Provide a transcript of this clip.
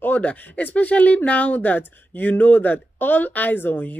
Order, especially now that you know that all eyes on you.